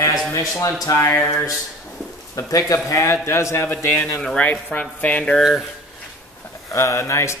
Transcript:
Has Michelin tires. The pickup hat does have a dent in the right front fender. Nice